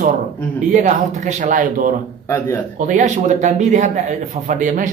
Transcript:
Raro iyagaa horta ka shalaayi doona. Aad iyo aad. Odayaasha wada qaambiyadii hadda fafadhiya meesha.